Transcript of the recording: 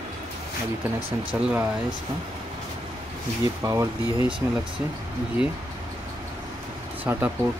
अभी कनेक्शन चल रहा है इसका। ये पावर दी है इसमें अलग से, ये साटा पोर्ट।